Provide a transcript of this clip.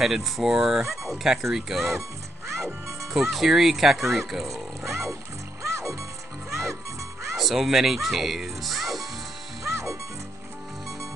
Headed for Kakariko. Kokiri Kakariko. So many K's.